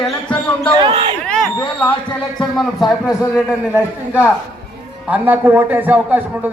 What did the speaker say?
ఎలక్షన్లు ఉండవు, ఇదే లాస్ట్ ఎలక్షన్. మనం సాయిప్రసాద్ రెడ్డి నెక్స్ట్ ఇంకా అన్నకు ఓటేసే అవకాశం ఉంటుంది.